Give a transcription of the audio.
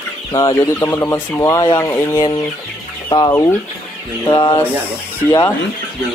Nah, jadi teman-teman semua yang ingin tahu rahasia.